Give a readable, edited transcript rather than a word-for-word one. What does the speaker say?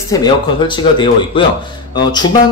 시스템 에어컨 설치가 되어 있고요. 주방